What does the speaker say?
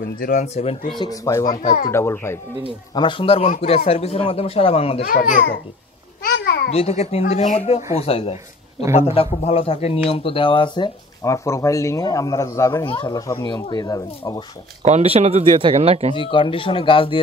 01726515255। আমরা সুন্দরবন কুরিয়ার সার্ভিসের মাধ্যমে সারা বাংলাদেশ পাঠিয়ে থাকি, 2 থেকে 3 দিনের মধ্যে পৌঁছায় যায়। তো পাতাটা খুব ভালো থাকে, নিয়ম তো দেওয়া আছে আমার প্রোফাইল লিঙ্কে, আপনারা যাবেন ইনশাল্লাহ সব নিয়ম পেয়ে যাবেন অবশ্যই। কন্ডিশনে তো দিয়ে থাকেন নাকি? জি, কন্ডিশনে গাছ দিয়ে।